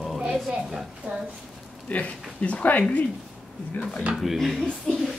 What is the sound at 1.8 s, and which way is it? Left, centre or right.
Speech, left.